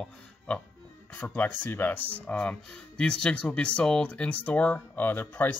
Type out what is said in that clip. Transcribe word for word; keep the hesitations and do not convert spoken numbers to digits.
uh, for black sea bass. Um, these jigs will be sold in store. Uh, they're priced